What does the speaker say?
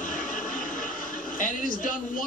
And it has done